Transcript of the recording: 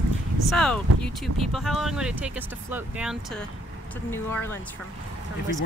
So, YouTube people, how long would it take us to float down to New Orleans from Wisconsin?